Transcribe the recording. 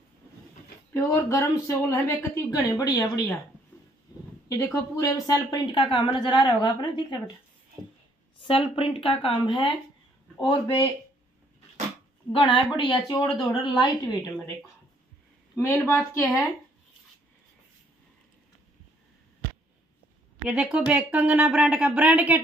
Pure गरम shawl है बे, कति घणे बढ़िया बढ़िया। ये देखो पूरे में सेल्फ प्रिंट का काम नजर आ रहा होगा आपने, दिख रहा है बेटा, सेल्फ प्रिंट का काम है। और बे घणा बढ़िया चौड़ दौड़ लाइट वेट में। देखो मेन बात क्या है, ये देखो बे कंगना ब्रांड का, ब्रांड के।